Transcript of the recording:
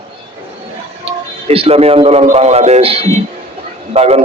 ইসলামী আন্দোলন বাংলাদেশ।